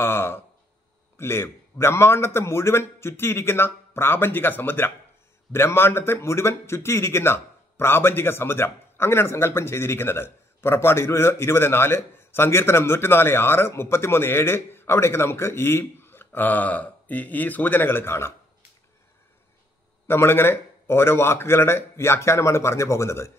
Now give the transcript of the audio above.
ബ്രഹ്മാണ്ടത്തെ മുഴുവൻ ചുറ്റിയിരിക്കുന്ന പ്രാപഞ്ചിക സമുദ്രം, ബ്രഹ്മാണ്ടത്തെ മുഴുവൻ ചുറ്റിയിരിക്കുന്ന പ്രാപഞ്ചിക സമുദ്രം, അങ്ങനെയാണ് സങ്കല്പം ചെയ്തിരിക്കുന്നത്. പുറപ്പാട് 20:4, സങ്കീർത്തനം 104:6, 33:7, അവിടേക്ക് നമുക്ക് ഈ സൂചനകൾ കാണാം. നമ്മളിങ്ങനെ ഓരോ വാക്കുകളുടെ വ്യാഖ്യാനമാണ് പറഞ്ഞു പോകുന്നത്.